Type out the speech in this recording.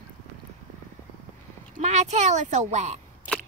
My tail is so wet.